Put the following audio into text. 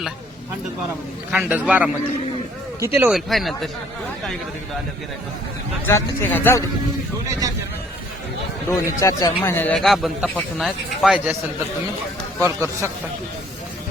खांडस बारामती. खांडस बारामती. कितीला होईल फायनल तरी? काय इकडे तिकडे आल्या गिरायक. जातच आहे का? जाऊ दे. दोन्ही 4-4 महिन्याच्या गाभण तपासून आहेत. पाहिजे असेल तर तुम्ही कॉल करू शकता.